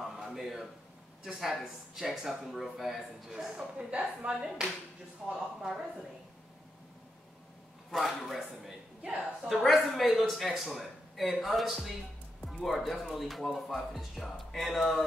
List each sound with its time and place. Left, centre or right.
0.0 s a sound: centre
1.2 s speech: centre
3.5 s speech: centre
5.2 s speech: centre
7.9 s speech: centre